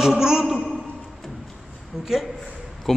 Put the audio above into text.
Bruto. O quê?